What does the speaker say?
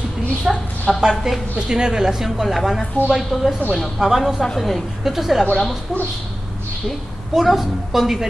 Utiliza, aparte, pues tiene relación con La Habana, Cuba y todo eso. Bueno, habanos hacen nosotros elaboramos puros, ¿sí? Puros con diferentes.